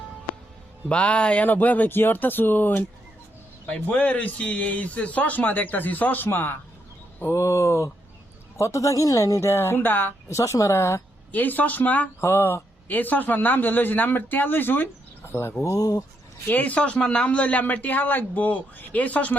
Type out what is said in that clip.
ভাই, এন বয়ে বয়ে কি অর্থ শুন? ভাই, বয়ে রইছি, এই যে চশমা দেখতাছি, চশমা। ও, কতটা কিনলেন এটা? কোনটা? চশমারা। এই চশমা? হ। এই চশমার নাম যে লইছি, নামের টিহা লইছুন? আল্লাহ গো। এই চশমার নাম লইলে আমার টিহা লাগবো। এই চশমা।